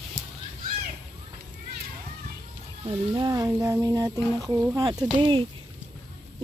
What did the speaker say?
Hala, ang dami nating nakuha today.